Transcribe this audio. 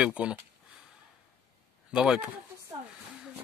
Вилку, ну. Давай. Треба поставити.